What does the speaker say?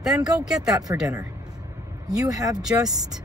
Then go get that for dinner. You have just